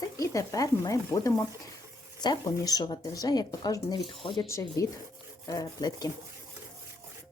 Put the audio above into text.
І тепер ми будемо це помішувати вже, як то кажуть, не відходячи від плитки.